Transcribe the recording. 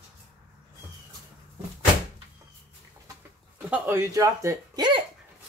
Uh-oh, you dropped it. Get it!